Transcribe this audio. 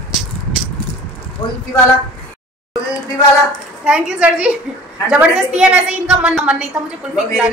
कुल्फी वाला, कुल्फी वाला। Thank you sir जी। जबरदस्ती है वैसे, इनका मन नहीं था मुझे कुल्फी खिलाने।